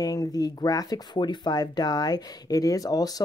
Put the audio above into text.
The Graphic 45 die. It is also